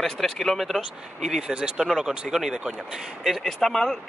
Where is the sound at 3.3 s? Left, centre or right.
Centre.